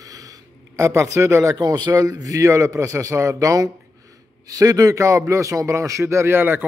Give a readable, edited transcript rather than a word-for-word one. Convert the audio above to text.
À partir de la console via le processeur. Donc, ces deux câbles-là sont branchés derrière la